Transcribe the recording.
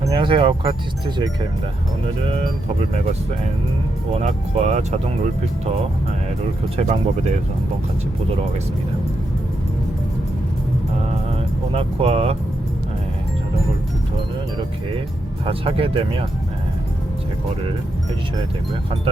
안녕하세요. 아쿠아티스트 제이케입니다. 오늘은 버블 메거스 N 원아쿠아 자동 롤 필터 롤 교체 방법에 대해서 한번 같이 보도록 하겠습니다. 원아쿠아 자동 롤 필터는 이렇게 다 차게 되면 제거를 해주셔야 되고요.